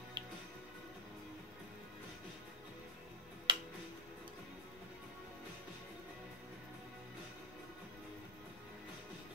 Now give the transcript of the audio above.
(no speech)